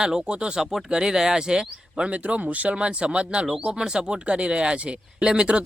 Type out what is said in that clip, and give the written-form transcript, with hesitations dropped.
લોકો તો સપોર્ટ કરી રહ્યા છે, પણ મિત્રો, મુસલમાન સમાજના લોકો પણ સપોર્ટ કરી રહ્યા છે. એટલે મિત્રો.